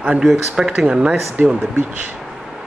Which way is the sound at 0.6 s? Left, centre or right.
Centre.